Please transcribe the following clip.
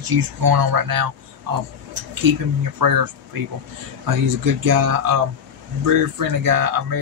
Issues going on right now. Keep him in your prayers, people. He's a good guy, very friendly guy.